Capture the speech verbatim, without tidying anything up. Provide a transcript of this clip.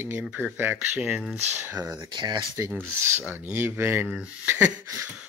Imperfections, uh, the casting's uneven.